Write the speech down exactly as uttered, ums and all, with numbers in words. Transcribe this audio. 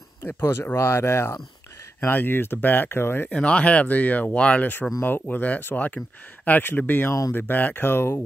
It pulls it right out. And I use the backhoe, and I have the uh, wireless remote with that, so I can actually be on the backhoe.